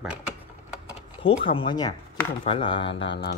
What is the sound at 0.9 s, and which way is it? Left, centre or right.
Speech, centre.